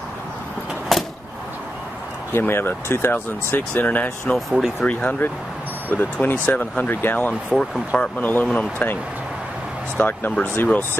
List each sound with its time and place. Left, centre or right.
0.9 s vehicle: centre
2.3 s speech: left
4.5 s speech: centre
4.8 s speech: centre
9.9 s speech: left